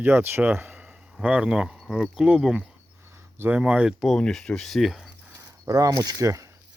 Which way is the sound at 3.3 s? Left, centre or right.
Right.